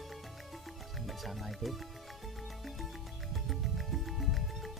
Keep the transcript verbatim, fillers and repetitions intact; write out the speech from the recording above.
Sampai sana itu.